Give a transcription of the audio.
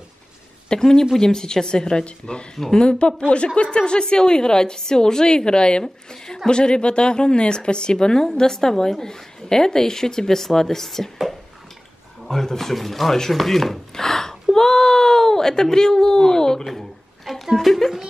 Так мы не будем сейчас играть. Да? Ну. Мы попозже. Костя уже сел играть. Все, уже играем. Боже, ребята, огромное спасибо. Ну, доставай. Это еще тебе сладости. А это все мне. А, еще вино. Вау, это брелок. А, это брелок. Это мне.